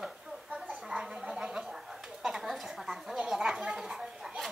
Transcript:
Sper că acolo nu știu ce să port, să nu mi-e bine, dracu.